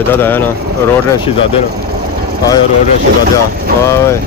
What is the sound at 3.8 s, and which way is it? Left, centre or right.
Speech, centre.